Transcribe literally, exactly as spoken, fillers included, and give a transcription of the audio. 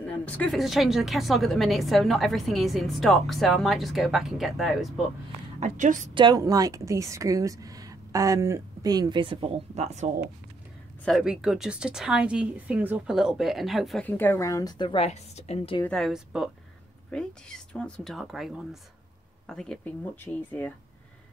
Screwfix are changing the catalogue at the minute, so not everything is in stock, so I might just go back and get those. But I just don't like these screws um, being visible, that's all. So it'd be good just to tidy things up a little bit, and hopefully I can go round the rest and do those. But really just want some dark grey ones. I think it'd be much easier.